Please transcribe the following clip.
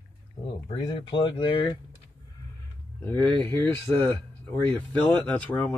A little breather plug there. Okay, here's the where you fill it. That's where I'm